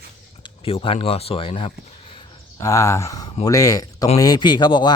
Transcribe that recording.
ผิวพรรณก็สวยนะครับ มูเล่ตรงนี้พี่เขาบอกว่า